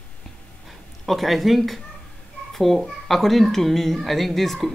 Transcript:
Okay, I think according to me, I think this